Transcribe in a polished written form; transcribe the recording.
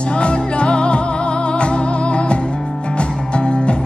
So long.